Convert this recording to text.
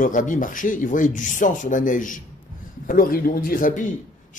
Le rabbi marchait, il voyait du sang sur la neige. Alors ils lui ont dit, Rabbi,